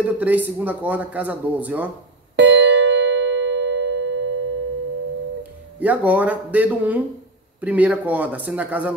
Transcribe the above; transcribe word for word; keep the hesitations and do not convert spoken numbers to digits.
Dedo três, segunda corda, casa doze, ó. E agora, dedo um, primeira corda, sendo na casa